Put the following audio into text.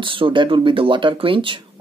So that will be the water quench.